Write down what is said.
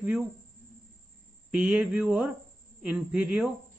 View, PA view और inferior.